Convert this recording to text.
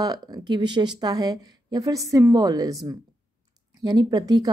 की विशेषता है, या फिर सिंबोलिज्म यानी